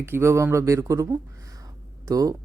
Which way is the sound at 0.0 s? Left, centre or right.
Centre.